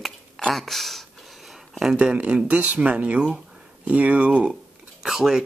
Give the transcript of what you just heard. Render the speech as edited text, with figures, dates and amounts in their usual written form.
X, and then in this menu you click.